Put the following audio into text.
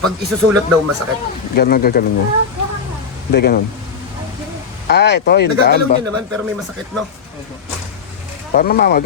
Pag isusulat daw, masakit. Ganon, gaganon niya. Hindi, ganon. Ah, ito yung daan ba? Nagagalaw niya naman pero may masakit, no? Parang namamaga.